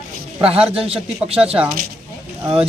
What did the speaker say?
प्रहार जनशक्ती पक्षाच्या.